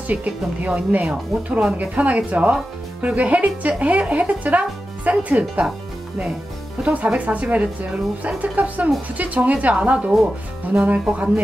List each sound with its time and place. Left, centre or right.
0.0 s speech: right
6.8 s speech: right